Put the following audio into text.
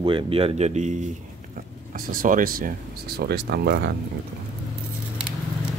Biar jadi aksesoris ya, aksesoris tambahan gitu.